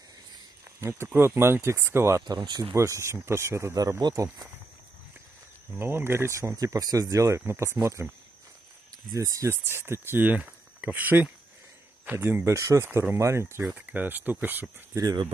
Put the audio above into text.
Вот такой вот маленький экскаватор. Он чуть больше, чем тот, что я тогда работал. Но он говорит, что он типа все сделает. Ну, посмотрим. Здесь есть такие ковши. Один большой, второй маленький. Вот такая штука, чтобы деревья.